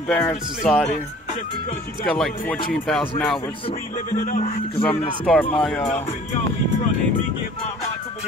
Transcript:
Barents Society. It's got like 14,000 hours because I'm gonna start my.